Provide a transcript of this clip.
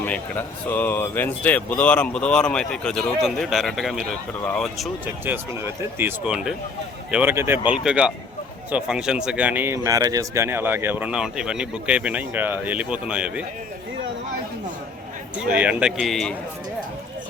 ఇక్కడ. So Wednesday, బుధవారం అయితే ఇక్కడ జరుగుతుంది. డైరెక్ట్గా మీరు ఇక్కడ రావచ్చు, చెక్ చేసుకుని అయితే తీసుకోండి. ఎవరికైతే బల్క్గా సో ఫంక్షన్స్ కానీ మ్యారేజెస్ కానీ అలాగే ఎవరన్నా ఉంటే ఇవన్నీ బుక్ అయిపోయినాయి, ఇంకా వెళ్ళిపోతున్నాయి అవి. సో ఈ ఎండకి.